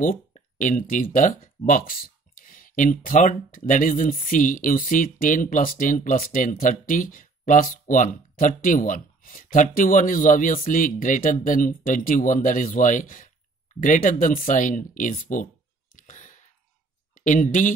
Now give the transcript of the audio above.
put into the box. In third, that is in C, you see 10 plus 10 plus 10, 30 plus 1, 31. 31 is obviously greater than 21, that is why greater than sign is put. In D,